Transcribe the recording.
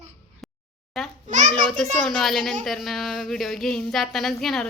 म्हणलं होतं सोनू आल्यानंतर ना व्हिडिओ घेईन, जातानाच घेणार.